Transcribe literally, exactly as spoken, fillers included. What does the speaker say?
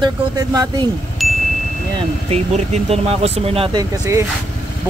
Coated matting. Yan, favorite din to ng mga customer natin kasi.